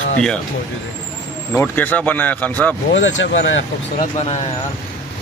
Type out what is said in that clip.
मौजूद है। नोट कैसा बना है खान साहब? बहुत अच्छा बना है, खूबसूरत बना है यार।